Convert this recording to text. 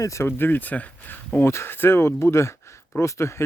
От дивіться, от, це от буде просто.